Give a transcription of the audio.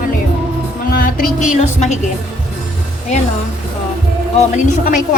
Ano yun? Mga 3 kilos mahigit. Ayan, oh. Oh, malinis yung kamay ko.